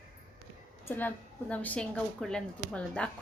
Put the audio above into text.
चला, पुन्हा शेंगा उकडल्यानंतर तुम्हाला दाखव.